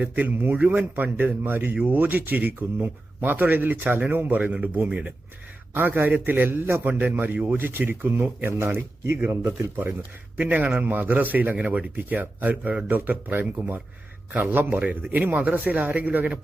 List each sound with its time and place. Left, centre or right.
0.0 s a man's voice: right
10.3 s speech: right